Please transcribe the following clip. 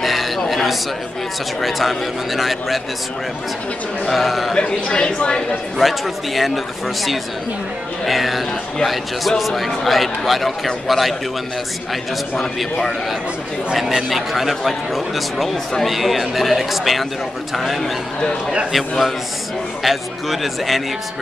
And we had such a great time with him. And then I had read this script right towards the end of the first season, and I just was like, I don't care what I do in this, I just want to be a part of it. And then they kind of like wrote this role for me, and then it expanded over time, and it was as good as any experience.